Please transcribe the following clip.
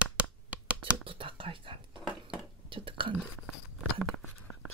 ちょっと高い感じ。ちょっと噛んで、噛んで。